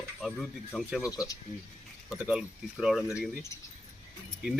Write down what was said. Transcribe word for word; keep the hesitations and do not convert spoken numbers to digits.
అభివృద్ధి సంక్షేమ పథకాలు తీసుకురావడం జరిగింది.